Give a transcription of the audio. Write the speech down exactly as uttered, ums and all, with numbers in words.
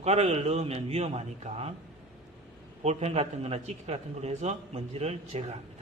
손가락을 넣으면 위험하니까 볼펜 같은 거나 집게 같은 걸로 해서 먼지를 제거합니다.